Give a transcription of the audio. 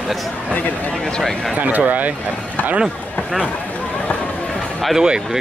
I think that's right. Kanatorai. I don't know. Either way,